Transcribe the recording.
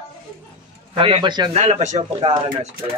Lalabas yan. Lalabas yan pagka na-spray.